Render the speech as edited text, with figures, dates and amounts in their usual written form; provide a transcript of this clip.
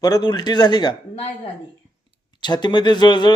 परत उलटी झाली का? नाही झाली. छातीमध्ये जळजळ?